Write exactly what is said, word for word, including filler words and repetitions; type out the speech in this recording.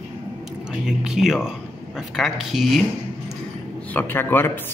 Aí aqui, ó, vai ficar aqui. Só que agora